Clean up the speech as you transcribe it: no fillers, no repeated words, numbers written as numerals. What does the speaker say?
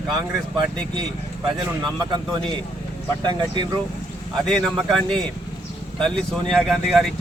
కాంగ్రెస్ పార్టీకి ప్రజలు నమ్మకంతో పట్టం కట్టిండ్రు. అదే నమ్మకాన్ని తల్లి సోనియా గాంధీ గారు.